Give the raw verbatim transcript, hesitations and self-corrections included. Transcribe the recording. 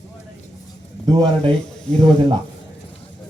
Do or die ಇರುವುದಿಲ್ಲ.